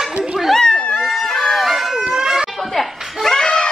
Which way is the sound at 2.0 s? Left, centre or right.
Centre.